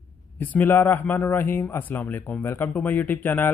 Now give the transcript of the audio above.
बिस्मिल्लाहिर्रहमानिर्रहीम, अस्सलाम वालेकुम, welcome to my YouTube channel.